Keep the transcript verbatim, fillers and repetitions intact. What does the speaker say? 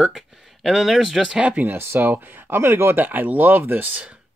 And then there's just happiness. So I'm gonna go with that. I love this.